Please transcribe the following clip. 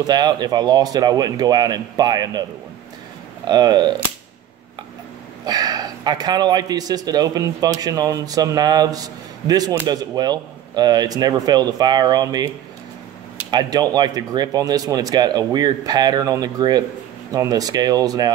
Without. If I lost it, I wouldn't go out and buy another one. I kind of like the assisted open function on some knives. This one does it well. It's never failed to fire on me. I don't like the grip on this one. It's got a weird pattern on the grip, on the scales. Now,